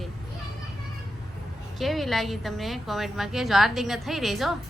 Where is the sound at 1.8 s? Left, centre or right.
Centre.